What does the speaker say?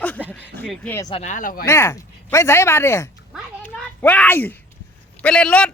ถือเทศนาเราก่อน แน่ ไปไสบาดเนี่ย มาเล่นรถ ว้าย ไปเล่นรถ